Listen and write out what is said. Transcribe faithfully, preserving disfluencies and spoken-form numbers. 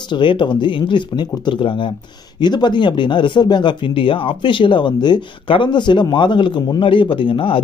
ரேட்டை வந்து இன்க்ரீஸ் பண்ணி கொடுத்துருக்குறாங்க. இது பார்த்தீங்க அப்படின்னா reserve bank of India அஃபிஷியலாக வந்து கடந்த சில மாதங்களுக்கு முன்னாடியே பார்த்தீங்கன்னா.